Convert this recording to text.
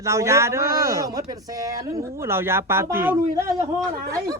เหล้ายาเด้อ หมดเป็นแสน อู้ เหล้ายาปลาปิ้ง เอาเบาลุยได้อย่าห่อหลาย